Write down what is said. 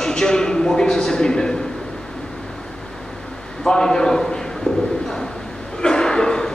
Și cel mobil să se plimbe. Vali, te rog.